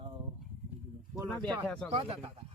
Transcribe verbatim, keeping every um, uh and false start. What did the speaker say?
બોલો, બેઠા છો? તો જતા હતા.